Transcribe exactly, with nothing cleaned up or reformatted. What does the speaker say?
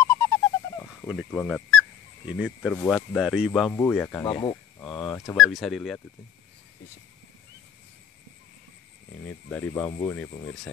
Oh, unik banget. Ini terbuat dari bambu ya, Kang, ya? Bambu. Oh, coba bisa dilihat itu. Bisa. Ini dari bambu nih, pemirsa.